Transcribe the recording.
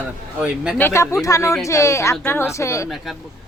ওই মেকআপ উঠানোর যে আপনার হচ্ছে মেকআপ।